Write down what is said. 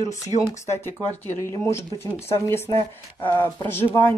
съем, кстати, квартиры, или, может быть, совместное проживание.